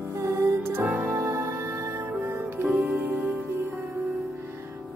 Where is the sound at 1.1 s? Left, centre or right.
Right.